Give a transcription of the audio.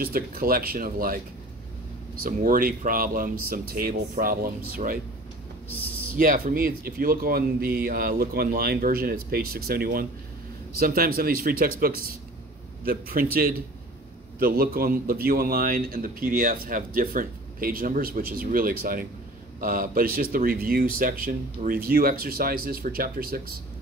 Just a collection of like some wordy problems, some table problems, right? Yeah, for me, if you look on the look online version, it's page 671. Sometimes some of these free textbooks, the printed, the look on the view online, and the PDFs have different page numbers, which is really exciting. But it's just the review section, review exercises for chapter 6.